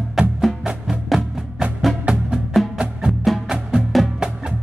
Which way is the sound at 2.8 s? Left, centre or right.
Centre.